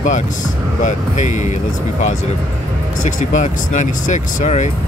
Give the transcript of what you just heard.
Bucks, but hey, let's be positive. 60 bucks, 96, all right.